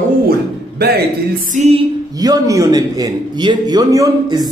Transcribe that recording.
أقول بقت ال C union ال N، union.